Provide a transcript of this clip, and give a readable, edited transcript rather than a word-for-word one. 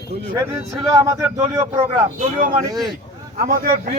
সেদিন ছিল আমাদের দলীয় প্রোগ্রাম। দলীয় মানে কি? আমাদের।